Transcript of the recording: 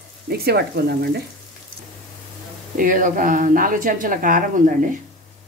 Mixie పట్టుకుందామండి. ఇక ఒక 4 చెంచాల కారం ఉందండి.